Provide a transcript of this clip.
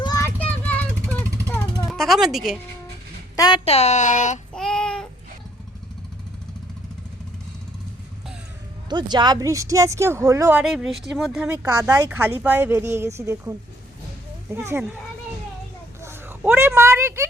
তাকা আমার দিকে, টাটা। তো যা বৃষ্টি আজকে হলো, আর এই বৃষ্টির মধ্যে আমি কাদায় খালি পায়ে বেরিয়ে গেছি, দেখুন, দেখেছেন? ওরে মা রে, কি।